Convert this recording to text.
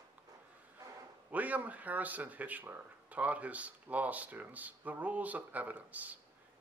William Harrison Hitchler taught his law students the rules of evidence.